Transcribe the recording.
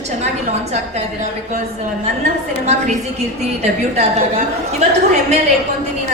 ಚೆನ್ನಾಗಿ ಲಾಂಚ್ ಆಗ್ತಾ ಇದ್ದೀರಾ, because ನನ್ನ ಸಿನಿಮಾ ಕ್ರೇಜಿ ಕೀರ್ತಿ ಡೆಬ್ಯೂಟ್ ಆದಾಗ ಇವತ್ತಿಗೂ ಹೆಮ್ಮೆಯಲ್ಲಿ ಹೇಳ್ಕೊಂತೀನಿ.